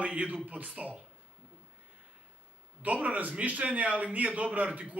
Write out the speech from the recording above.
Idu pod stol. Dobro razmišljanje, ali nije dobro artikulisano.